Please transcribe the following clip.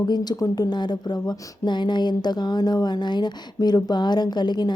ముగించుకుంటున్నారు ప్రభా. నాయన ఎంతగానో నాయన మీరు భారం కలిగిన.